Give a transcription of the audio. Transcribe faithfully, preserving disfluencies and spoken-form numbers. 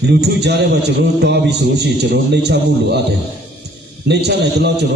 လူထုကြားထဲမှာကျွန်တော်တို့တွားပြီဆိုလို့ရှိရင်ကျွန်တော်နှိမ့်ချမှုလိုအပ်တယ်နှိမ့်ချနိုင်တဲ့လောက်ကျွန်တော်။